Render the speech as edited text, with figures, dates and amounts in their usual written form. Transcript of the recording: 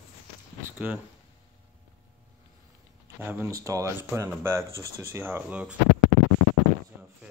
It's good. I haven't installed. I just put it in the back just to see how it looks. It's gonna fit.